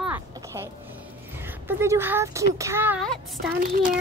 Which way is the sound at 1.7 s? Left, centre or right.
Centre.